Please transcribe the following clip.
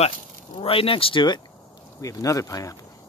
But right next to it, we have another pineapple.